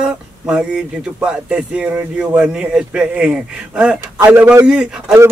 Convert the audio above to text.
Mari di tepak stesen radio Bani SPM. Ala mari, ala.